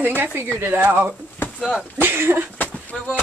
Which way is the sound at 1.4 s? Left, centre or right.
Left.